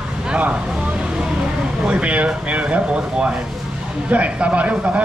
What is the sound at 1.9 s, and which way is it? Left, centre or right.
Speech, right.